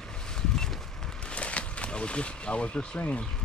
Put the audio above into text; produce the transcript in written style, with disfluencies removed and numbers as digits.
I was just saying.